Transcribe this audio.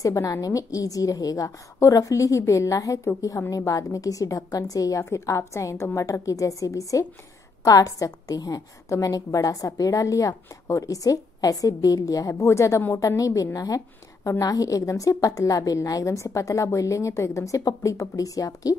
से बनाने में इजी रहेगा। और रफली ही बेलना है क्योंकि हमने बाद में किसी ढक्कन से या फिर आप चाहें तो मटर के जैसे भी इसे काट सकते हैं। तो मैंने एक बड़ा सा पेड़ा लिया और इसे ऐसे बेल लिया है। बहुत ज़्यादा मोटा नहीं बेलना है और ना ही एकदम से पतला बेलना है। एकदम से पतला बेलेंगे तो एकदम से पपड़ी पपड़ी सी आपकी।